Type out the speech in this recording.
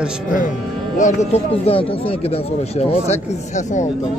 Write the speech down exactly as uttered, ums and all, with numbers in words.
Berishibdi. Ularda to'qqizdan to'qson ikkidan so'rashyapti. Sakkiz yuz sakson olti.